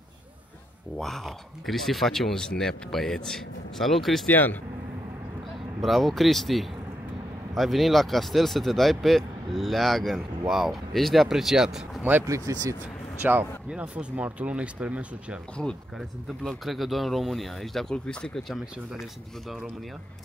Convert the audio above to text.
Wow! Cristi face un snap, băieți. Salut, Cristian! Bravo, Cristi! Ai venit la castel să te dai pe leagăn. Wow! Ești de apreciat. Mai plictisit. Ciao! Ieri am fost martor un experiment social crud, care se întâmplă, cred că doar în România. Ești de acord, Cristi, că ce am experimentat ieri se întâmplă doar în România?